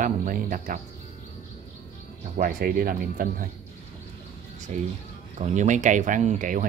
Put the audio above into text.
Mình mới đặt cọc, đặt hoài xị để làm niềm tin thôi. Xị còn như mấy cây khoảng 1 triệu.